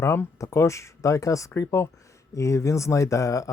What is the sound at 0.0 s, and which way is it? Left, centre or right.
Speech, left.